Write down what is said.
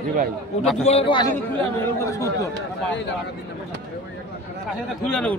জি ভাই। ওটা 2000 আশি খুলে আনবে, 70। খুলে আনো।